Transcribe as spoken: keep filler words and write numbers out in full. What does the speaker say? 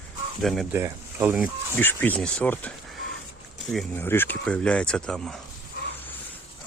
Де-не-де. Але не більш пізній сорт. Він, горішки появляються там.